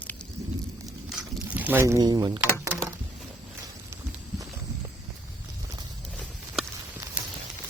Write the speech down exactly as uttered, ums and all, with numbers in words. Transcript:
ไม่มีเหมือนกัน